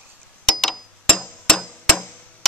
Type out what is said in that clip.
(no speech)